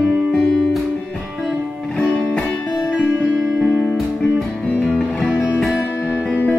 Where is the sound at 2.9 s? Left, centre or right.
Centre.